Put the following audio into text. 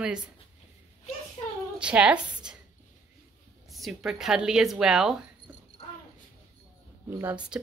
His chest, super cuddly as well. Loves to